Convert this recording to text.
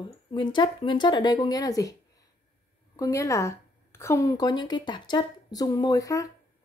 Nguyên chất ở đây có nghĩa là gì? Có nghĩa là không có những cái tạp chất dung môi khác.